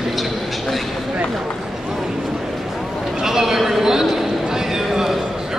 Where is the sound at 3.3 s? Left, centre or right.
Centre.